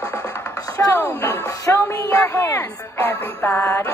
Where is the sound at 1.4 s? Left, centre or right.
Left.